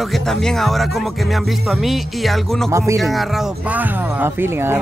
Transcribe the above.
Creo que también ahora como que me han visto a mí y algunos como que han agarrado paja, va. Más feeling.